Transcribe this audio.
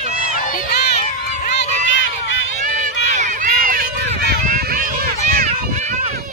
Dita! Dita, Dita, Dita, Dita.